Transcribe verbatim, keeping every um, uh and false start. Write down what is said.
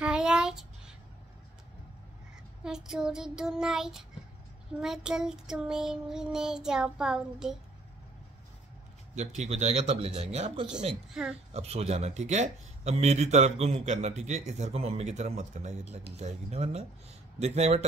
Hi guys, मैं चोरी दो नाइट, मैं कल तुम्हें भी नहीं जा पाऊंगी। जब ठीक हो जाएगा तब ले जाएंगे आपको स्विमिंग। हाँ। अब सो जाना, ठीक है? अब मेरी तरफ को मुंह करना, ठीक है? इधर को मम्मी की तरफ मत करना, ये लग जाएगी ना, वरना देखना एक बार।